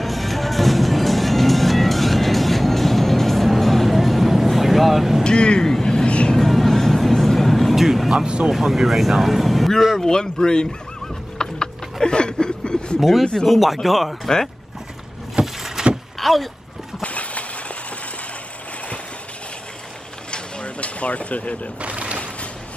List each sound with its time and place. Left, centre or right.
0.0 s music: centre
5.2 s vehicle: left
5.6 s vehicle: centre
6.3 s music: centre
7.7 s vehicle: centre
8.5 s speech: centre
9.9 s a man's voice: left
11.3 s a sound: left
13.5 s speech: centre
15.4 s vehicle: centre
16.2 s vehicle: centre
17.0 s train: left
20.2 s a sound: left
21.8 s a sound: right